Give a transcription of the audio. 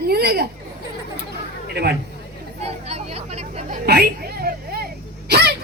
ನಿನಗ. ಇಲ್ಲಿ ಬಾ. ಐ.